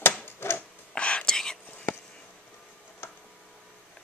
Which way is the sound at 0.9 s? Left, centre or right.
Left.